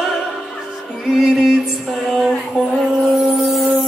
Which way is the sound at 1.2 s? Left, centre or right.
Centre.